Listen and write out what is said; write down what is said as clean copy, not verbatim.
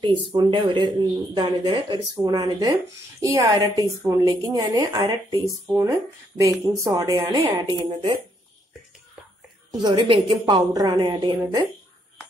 ടീസ്പൂണിന്റെ ഒരു ഇതാണിത്, ഒരു സ്പൂണാണിത്. ഈ അര ടീസ്പൂണിലേക്ക് ഞാൻ അര ടീസ്പൂണ് ബേക്കിംഗ് സോഡയാണ് ആഡ് ചെയ്യുന്നത്. സോറി, ബേക്കിംഗ് പൗഡറാണ് ആഡ് ചെയ്യുന്നത്.